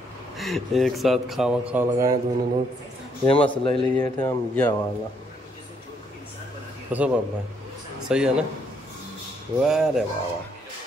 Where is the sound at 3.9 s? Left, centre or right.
Centre.